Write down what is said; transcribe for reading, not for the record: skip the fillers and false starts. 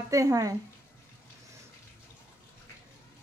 हैं।